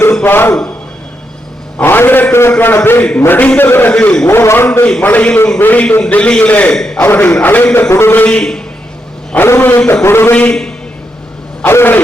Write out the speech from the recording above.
எதிர்ப்பால் ஆயிரக்கணக்கான பேர் மடிந்த பிறகு ஓராண்டு மழையிலும் வெயிலும் டெல்லியிலே அவர்கள் அலைந்த கொடுமை, அனுபவித்த கொடுமை, அவர்களை.